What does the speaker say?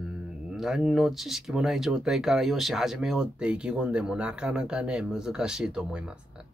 何の知識もない状態からよし始めようって意気込んでもなかなかね、難しいと思います。